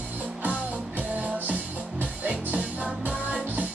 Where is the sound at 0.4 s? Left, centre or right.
Right.